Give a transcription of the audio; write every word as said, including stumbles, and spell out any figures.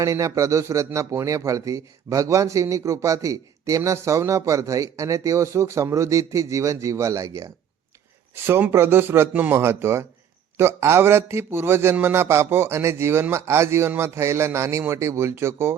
રાણીના પ્રદોષ વ્રતના પુણ્યફળથી ભગવાન શિવની કૃપાથી તેમના સૌના પર થઈ અને તેઓ સુખ સમૃદ્ધિથી જીવન જીવવા લાગ્યા. સોમ પ્રદોષ વ્રતનું મહત્વ. તો આ વ્રતથી પૂર્વજન્મના પાપો અને જીવનમાં આ જીવનમાં થયેલા નાની મોટી ભૂલચૂકો.